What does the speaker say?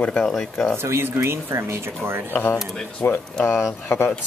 What about like? So we use green for a major chord. What? How about